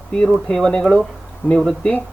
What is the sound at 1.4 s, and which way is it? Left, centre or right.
Speech, left.